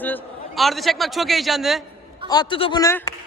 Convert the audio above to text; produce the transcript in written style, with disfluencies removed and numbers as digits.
Arda Çakmak çok heyecanlı. Attı topunu.